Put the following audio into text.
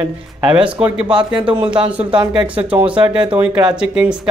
Average score की बात करें तो मुल्तान सुल्तान का 164 है, तो वहीं कराची किंग्स का।